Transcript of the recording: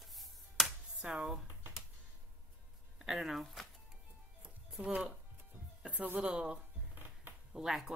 So, I don't know. It's a little lackluster.